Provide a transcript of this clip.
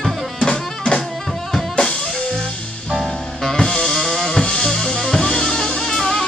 (no speech)